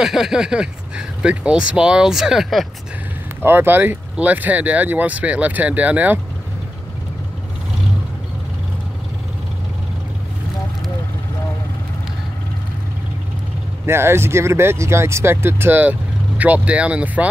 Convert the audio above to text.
Big all smiles. All right, buddy, left hand down. You want to spin it left hand down now. Now, as you give it a bit, you're going to expect it to drop down in the front.